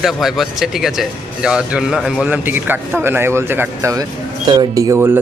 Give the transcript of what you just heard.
ভয় পাচ্ছে, ঠিক আছে, যাওয়ার জন্য। আমি বললাম টিকিট কাটতে হবে না, এ বলছে কাটতে হবে। তো এবার ডিকে বললো।